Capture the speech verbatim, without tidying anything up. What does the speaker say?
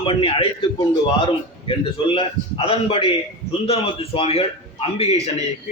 பண்ணி அழைத்து கொண்டு வாரும் என்று சொல்ல, அதன்படி சுந்தரமூர்த்தி சுவாமிகள் அம்பிகை சந்நிதிக்கு.